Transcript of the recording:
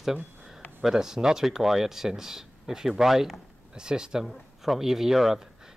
But that's not required, since if you buy a system from EV Europe,